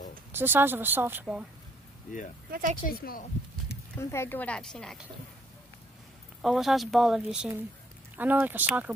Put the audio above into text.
It's the size of a softball. Yeah. That's actually small compared to what I've seen, actually. Oh, what size ball have you seen? I know like a soccer